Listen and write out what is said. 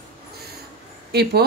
இப்போ.